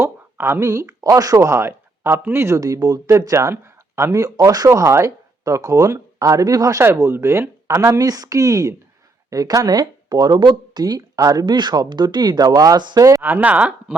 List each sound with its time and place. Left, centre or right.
0.0 s a sound: right
0.7 s speech: right
1.5 s speech: right
2.6 s speech: right
3.1 s speech: right
3.5 s a sound: right
4.1 s speech: right
6.7 s speech: right
7.9 s speech: right
13.2 s speech: right